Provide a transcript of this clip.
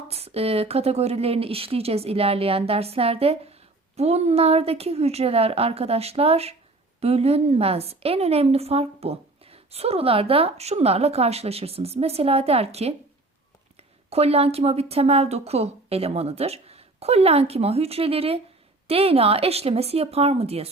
Kategorilerini işleyeceğiz ilerleyen derslerde. Bunlardaki hücreler arkadaşlar bölünmez. En önemli fark bu. Sorularda şunlarla karşılaşırsınız. Mesela der ki kollenkima bir temel doku elemanıdır. Kollenkima hücreleri DNA eşlemesi yapar mı diye.